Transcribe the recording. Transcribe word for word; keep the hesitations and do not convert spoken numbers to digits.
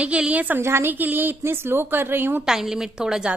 के लिए, समझाने के लिए इतने स्लो कर रही हूँ, टाइम लिमिट थोड़ा ज्यादा।